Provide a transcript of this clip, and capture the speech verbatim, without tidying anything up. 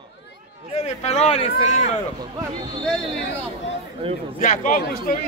Kjer je penali se igrajo? Ja, kako boš to videl?